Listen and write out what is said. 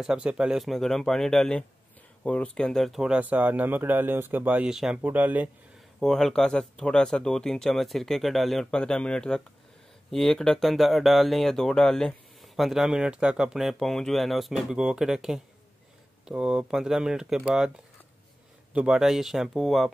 सबसे पहले उसमें गर्म पानी डालें और उसके अंदर थोड़ा सा नमक डालें, उसके बाद ये शैम्पू डालें और हल्का सा थोड़ा सा 2-3 चम्मच सिरके के डालें और 15 मिनट तक ये एक ढक्कन डाल लें या 2 डाल लें। 15 मिनट तक अपने पाँव जो है ना उसमें भिगो के रखें। तो 15 मिनट के बाद दोबारा ये शैम्पू आप।